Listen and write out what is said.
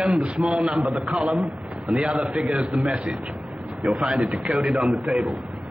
The small number the column, and the other figures the message. You'll find it decoded on the table.